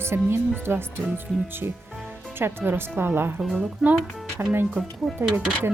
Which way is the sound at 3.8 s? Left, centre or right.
Centre.